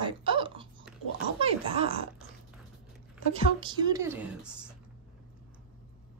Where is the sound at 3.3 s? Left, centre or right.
Centre.